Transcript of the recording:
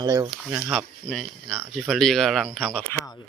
เร็วนะครับนี่นะพี่ฟอลลี่กำลังทำกับข้าวอยู่